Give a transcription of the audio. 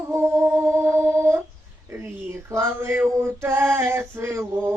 В'їхали у те село.